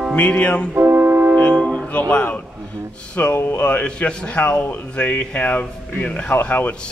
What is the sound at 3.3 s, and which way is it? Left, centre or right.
Music, left.